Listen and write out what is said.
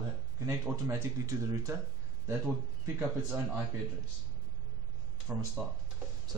Connect automatically to the router. That will pick up its own IP address from a start. So